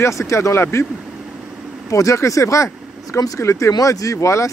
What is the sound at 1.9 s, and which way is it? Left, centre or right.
Speech, left.